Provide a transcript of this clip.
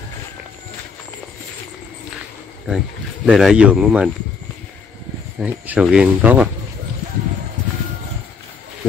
Đây là vườn của mình. Đấy, sầu riêng tốt không?